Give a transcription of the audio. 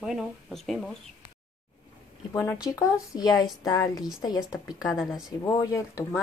Bueno, nos vemos. Y bueno, chicos, ya está lista, ya está picada la cebolla, el tomate.